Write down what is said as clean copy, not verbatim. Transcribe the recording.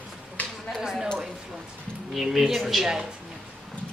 There's no influence. Не имеет Не значения. Влияет, нет.